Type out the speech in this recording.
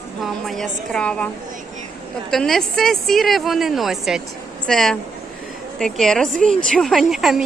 Гама яскрава. Тобто не все сіре вони носять. Це таке розвінчування.